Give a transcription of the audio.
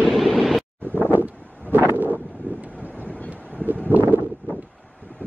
(no speech)